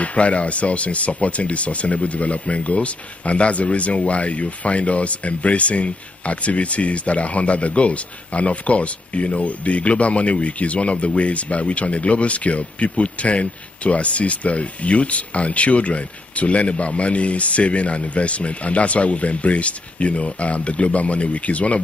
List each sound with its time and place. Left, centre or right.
0.0 s speech: left